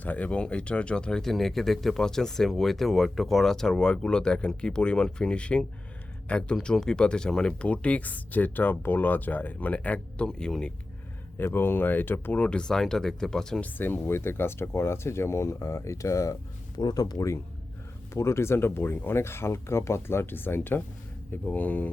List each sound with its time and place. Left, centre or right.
0.0 s speech: left
10.2 s speech: centre
11.3 s speech: left; by 13.6 s centre
13.6 s speech: left
16.7 s speech: left
18.1 s speech: left